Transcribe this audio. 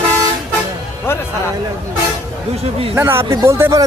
220। না না, আপনি বলতে পারেন।